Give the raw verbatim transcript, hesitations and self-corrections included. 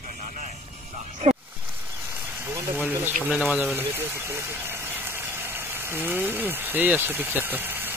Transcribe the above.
Mobile বেশি সামনে নেওয়া যাবে না। হুম, সেই আসছে পিকচারটা।